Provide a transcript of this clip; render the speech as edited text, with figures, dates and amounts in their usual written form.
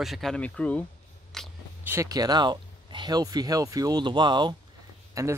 Academy crew. Check it out. Healthy, healthy all the while. And there's